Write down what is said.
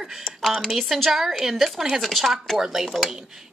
mason jar, and this one has a chalkboard labeling.